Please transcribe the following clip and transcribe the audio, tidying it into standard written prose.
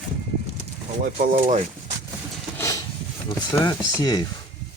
Палай, палалай. Оце сейф.